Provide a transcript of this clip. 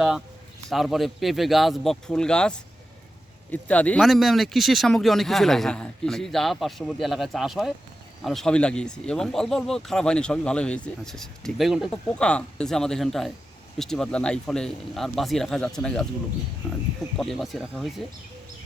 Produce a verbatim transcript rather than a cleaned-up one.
তারপরে পেঁপে গাছ, বকফুল গাছ ইত্যাদি। মানে মানে কৃষির সামগ্রী অনেক কিছু লাগিয়েছে। হ্যাঁ, হ্যাঁ, হ্যাঁ, কৃষি যা পার্শ্ববর্তী এলাকায় চাষ হয় আমরা সবই লাগিয়েছি এবং অল্প অল্প খারাপ হয়নি, সবই ভালো হয়েছে। আচ্ছা আচ্ছা ঠিক। বেগুনটা তো পোকা হয়েছে আমাদের এখানটায়, বৃষ্টি পাতলা নাই, ফলে আর বাঁচিয়ে রাখা যাচ্ছে না গাছগুলোকে, খুব কমে বাঁচিয়ে রাখা হয়েছে।